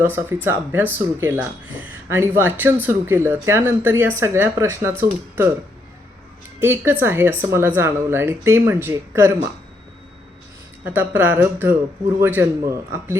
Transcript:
फिलॉसॉफीचा अभ्यास सुरू केला आणि वाचन सुरू केलं, त्यानंतर या सगळ्या प्रश्नाचं उत्तर एकच आहे असं मला जाणवलं आणि ते म्हणजे कर्मा. आता प्रारब्ध, पूर्वजन्म, आपली.